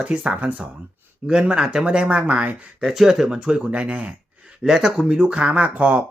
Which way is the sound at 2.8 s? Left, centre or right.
Centre.